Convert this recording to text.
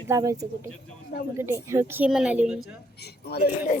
दाबायचं कुठे कुठे? हो, हे म्हणाली मी. मला.